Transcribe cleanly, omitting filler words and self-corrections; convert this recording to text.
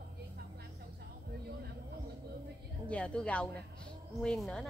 Giờ tôi gầu nè, nguyên nữa nó.